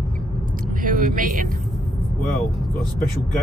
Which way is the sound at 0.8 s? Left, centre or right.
Right.